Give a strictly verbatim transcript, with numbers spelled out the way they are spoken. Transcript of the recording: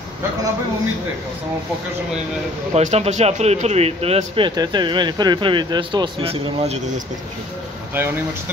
Kako nabavimo mi te, kao samo pokažemo i ne... Pa štampaš ja prvi prvi devedeset pete, tebi meni prvi prvi devedeset osme. Ti si bre mlađi od devedeset pete. A taj on ima.